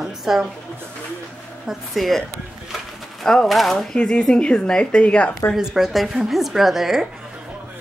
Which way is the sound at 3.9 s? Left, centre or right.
Centre.